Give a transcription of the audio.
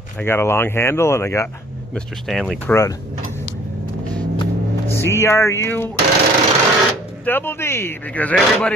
I got a long handle and I got Mr. Stanley Crudd. C-R-U double D, because everybody